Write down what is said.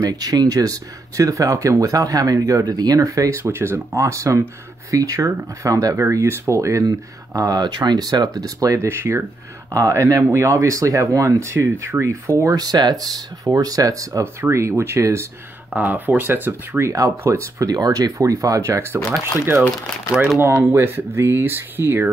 Make changes to the Falcon without having to go to the interface, which is an awesome feature. I found that very useful in trying to set up the display this year. And then we obviously have 1, 2, 3, 4 sets, 4 sets of 3, which is 4 sets of 3 outputs for the RJ45 jacks that will actually go right along with these here.